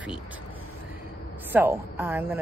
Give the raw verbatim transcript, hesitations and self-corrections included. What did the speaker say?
Feet. So I'm gonna